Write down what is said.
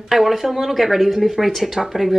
I want to film a little get ready with me for my TikTok, but I really